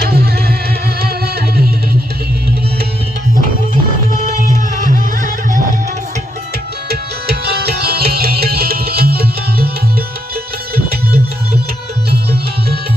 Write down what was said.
तुमच्या पायात.